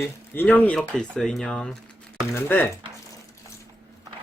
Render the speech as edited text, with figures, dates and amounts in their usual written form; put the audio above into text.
인형이 이렇게 있어요. 인형 있는데.